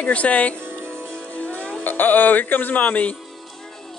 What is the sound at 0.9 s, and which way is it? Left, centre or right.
Music, left.